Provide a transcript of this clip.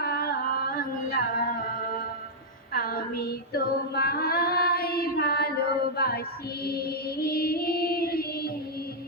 বাংলা, আমি তোমায় ভালোবাসি।